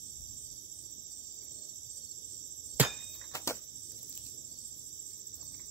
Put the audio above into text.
(no speech)